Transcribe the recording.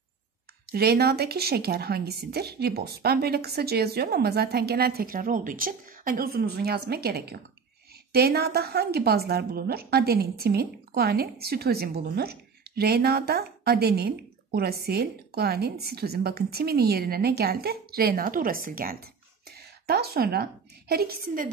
RNA'daki şeker hangisidir? Riboz. Ben böyle kısaca yazıyorum ama zaten genel tekrar olduğu için hani uzun uzun yazmaya gerek yok. DNA'da hangi bazlar bulunur? Adenin, timin, guanin, sitozin bulunur. RNA'da adenin, urasil, guanin, sitozin. Bakın timinin yerine ne geldi? RNA'da urasil geldi. Daha sonra her ikisinde